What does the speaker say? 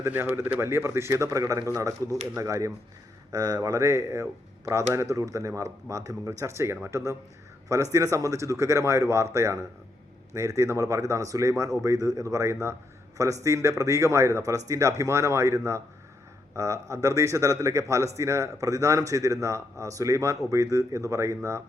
നെതന്യാഹുവിനെതിരെ വലിയ പ്രതിഷേധ പ്രകടനങ്ങൾ നടക്കുന്നു എന്ന കാര്യം വളരെ പ്രാധാന്യത്തോടുകൂടി തന്നെ മാധ്യമങ്ങൾ ചർച്ച ചെയ്യണം. മറ്റൊന്ന്, ഫലസ്തീനെ സംബന്ധിച്ച് ദുഃഖകരമായൊരു വാർത്തയാണ്. നേരത്തെ നമ്മൾ പറഞ്ഞതാണ്, സുലൈമാൻ ഒബൈദ് എന്ന് പറയുന്ന ഫലസ്തീന്റെ പ്രതീകമായിരുന്ന, ഫലസ്തീന്റെ അഭിമാനമായിരുന്ന, അന്തർദേശീയ തലത്തിലൊക്കെ ഫലസ്തീനെ പ്രതിദാനം ചെയ്തിരുന്ന സുലൈമാൻ ഒബൈദ് എന്ന് പറയുന്ന